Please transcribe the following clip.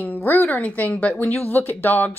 Rude or anything, but when you look at dogs